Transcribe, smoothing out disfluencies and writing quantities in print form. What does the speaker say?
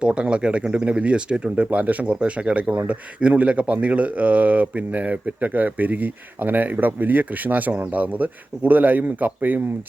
തോട്ടങ്ങളൊക്കെ ഇടയ്ക്കുണ്ട്. പിന്നെ വലിയ എസ്റ്റേറ്റ് ഉണ്ട്, പ്ലാന്റേഷൻ കോർപ്പറേഷനൊക്കെ ഇടയ്ക്കുള്ളുണ്ട്. ഇതിനുള്ളിലൊക്കെ പന്നികൾ പിന്നെ പെറ്റൊക്കെ പെരുകി അങ്ങനെ ഇവിടെ വലിയ കൃഷിനാശമാണ് ഉണ്ടാകുന്നത്. കൂടുതലായും കപ്പയും.